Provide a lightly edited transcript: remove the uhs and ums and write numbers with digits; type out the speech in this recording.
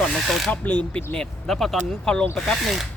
ก่อนบางโตชอบลืมปิดเน็ต แล้วพอตอนนั้นพอลงไปแป๊บนึง